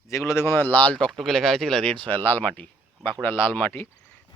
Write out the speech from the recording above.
যেগুলো দেখুন লাল টকটকে লেখা আছে, এগুলো রেড সয়েল, লাল মাটি, বাঁকুড়ার লাল মাটি।